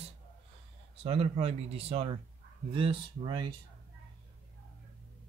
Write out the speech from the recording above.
So I'm going to probably be desolder this right.